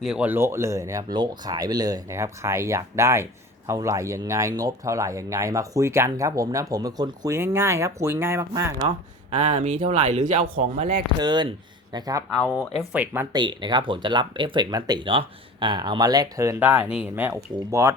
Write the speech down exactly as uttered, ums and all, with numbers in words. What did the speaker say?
เรียกว่าโละเลยนะครับโละขายไปเลยนะครับใครอยากได้เท่าไหร่ยังไงงบเท่าไหร่ยังไงมาคุยกันครับผมนะผมเป็นคนคุยง่ายๆครับคุยง่ายมากๆเนาะอ่ามีเท่าไหร่หรือจะเอาของมาแลก turn นะครับเอา effect multi นะครับผมจะรับ effect multi เนาะอ่าเอามาแลก turn ได้นี่เห็นไหมโอ้โหบอส